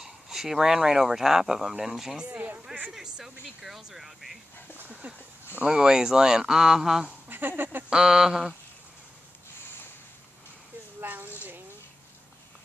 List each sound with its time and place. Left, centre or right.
0.0 s speech: centre
2.2 s speech: right
2.9 s speech: centre
4.7 s speech: right
5.6 s speech: centre
7.2 s speech: right
7.9 s speech: centre
11.0 s a woman's voice: right